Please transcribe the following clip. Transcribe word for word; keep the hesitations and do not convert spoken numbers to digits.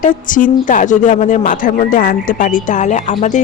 একটা চিন্তা যদি আমাদের মাথার মধ্যে আনতে পারি, তাহলে আমাদের।